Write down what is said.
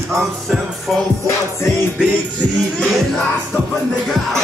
I'm 7'4", 14, big G, and I stuff a nigga out.